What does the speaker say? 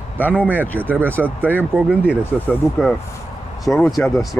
Dar nu merge, trebuie să tăiem cu o gândire, să se ducă soluția de